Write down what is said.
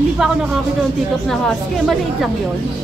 Hindi pa ako nakakita ng teacup na husky. Maliit lang yon.